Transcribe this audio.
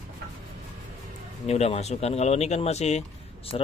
Ini udah masuk kan. Kalau ini kan masih seret.